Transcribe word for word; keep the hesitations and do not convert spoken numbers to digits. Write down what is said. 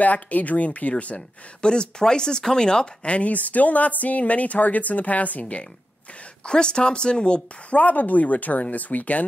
Back Adrian Peterson, but his price is coming up and he's still not seeing many targets in the passing game. Chris Thompson will probably return this weekend.